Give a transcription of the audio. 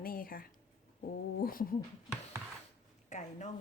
นี่ค่ะ โอ้ ไก่น่อง